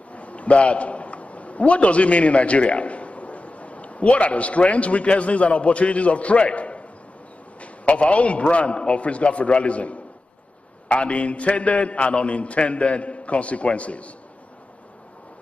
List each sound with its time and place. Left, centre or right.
0.1 s a man's voice: left